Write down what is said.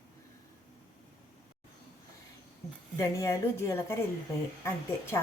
ధనియాలు, జీలకర్ర, ఎల్లిపాయ అంతే.